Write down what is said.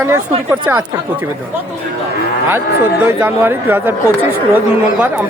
নিয়ে শুরু করছে আজকের প্রতিবেদন। আজ 14 জানুয়ারি 2025 রোজ মঙ্গলবার। আমরা